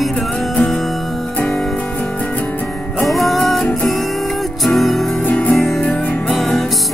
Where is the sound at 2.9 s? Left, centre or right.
Centre.